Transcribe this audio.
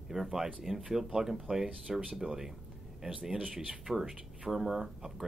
It provides in-field plug-and-play serviceability and is the industry's first firmware